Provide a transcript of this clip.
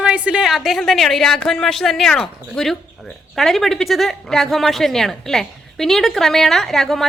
വയസ്സിൽ അദ്ദേഹം തന്നെയാണോ, ഈ രാഘവൻ മാഷ് തന്നെയാണോ ഗുരു? കളരി പഠിപ്പിച്ചത് രാഘവ മാഷ് തന്നെയാണ് അല്ലേ? പിന്നീട് ക്രമേണ രാഘവ.